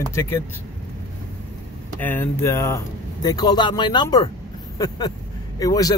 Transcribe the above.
Ticket, and they called out my number. It was a